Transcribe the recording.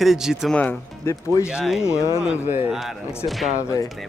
Acredito, mano. Depois de um ano, velho. Como é que você tá, velho?